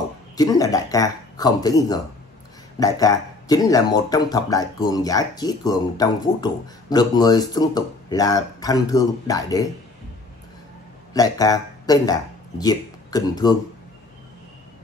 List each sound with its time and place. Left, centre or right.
0.4 s speech: centre
11.1 s speech: centre